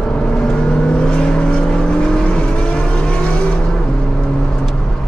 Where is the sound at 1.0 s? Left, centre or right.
Centre.